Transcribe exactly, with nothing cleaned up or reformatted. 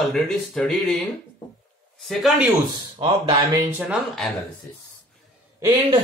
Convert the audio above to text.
Already studied in second use of dimensional analysis. And.